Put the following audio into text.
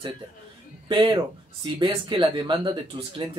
Etcétera. Pero si ves que la demanda de tus clientes